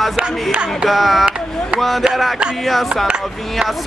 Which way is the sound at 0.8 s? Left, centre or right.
Centre.